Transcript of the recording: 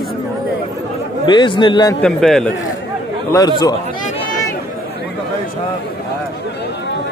بإذن الله انت مبالغ، الله يرزقك.